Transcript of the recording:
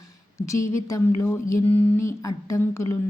జీవితంలో ఎన్ని అడ్డంకులు.